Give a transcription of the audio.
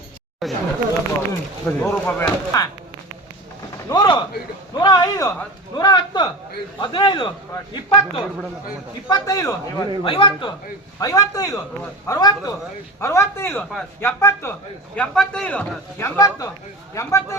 100, 105, 110, 15, 20, 25, 50, 55, 60, 65, 70, 75, 80, 85.